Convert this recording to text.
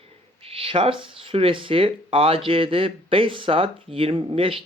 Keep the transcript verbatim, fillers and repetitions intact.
Şarj süresi A C'de beş saat yirmi beş.